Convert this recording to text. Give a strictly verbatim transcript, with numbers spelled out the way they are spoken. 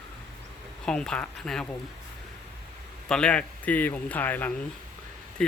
ห้องพระนะครับผม ตอนแรกที่ผมถ่ายหลัง ที่